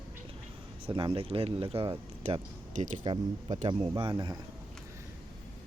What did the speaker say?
สนามเด็กเล่นแล้วก็จัดกิจกรรมประจำหมู่บ้านนะฮะ